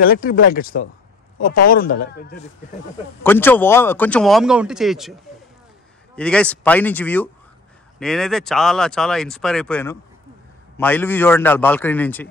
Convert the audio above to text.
Electric బ్లాంకెట్స్తో ఓ power ఉండాలి, కొంచెం వామ్గా ఉంటే చేయొచ్చు. ఇది గైస్ పైనుంచి వ్యూ. నేనైతే చాలా చాలా ఇన్స్పైర్ అయిపోయాను. మా ఇల్లు వ్యూ చూడండి వాళ్ళ బాల్కనీ నుంచి.